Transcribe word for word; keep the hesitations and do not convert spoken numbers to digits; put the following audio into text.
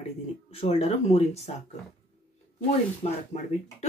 ಮಾಡಿದ್ದೀನಿ. ಶೋಲ್ಡರು ಮೂರು ಇಂಚ್ ಸಾಕು. ಮೂರು ಇಂಚ್ ಮಾರ್ಕ್ ಮಾಡಿಬಿಟ್ಟು.